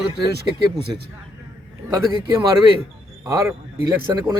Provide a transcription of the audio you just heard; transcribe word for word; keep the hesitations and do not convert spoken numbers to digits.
টেররিস্টকে কে পুষেছে, তাদেরকে কে মারবে? আর ইলেকশনে কোনো।